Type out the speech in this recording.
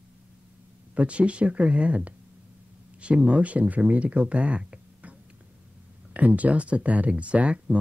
But she shook her head. She motioned for me to go back. And just at that exact